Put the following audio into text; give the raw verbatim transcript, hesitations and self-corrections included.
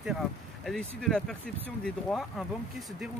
À l'issue de la perception des droits, un banquet se déroule.